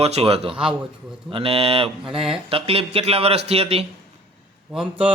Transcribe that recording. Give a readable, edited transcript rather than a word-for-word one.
ઓછું હતું. હા, ઓછું હતું. અને તકલીફ કેટલા વર્ષથી હતી? આમ તો.